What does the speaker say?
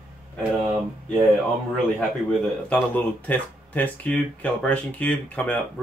And yeah, I'm really happy with it. I've done a little test cube, calibration cube, come out